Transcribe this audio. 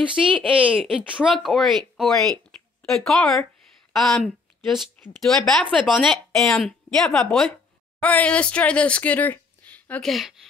You see a truck or a car, just do a backflip on it, and yeah, bad boy. All right, let's try the scooter. Okay.